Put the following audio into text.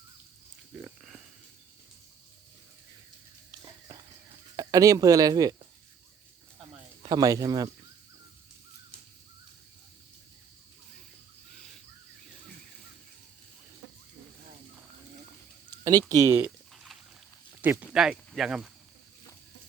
อันนี้อำเภออะไรนะพี่ ทำไมใช่ไหมครับ อันนี้กี่ เก็บได้ยังครับ?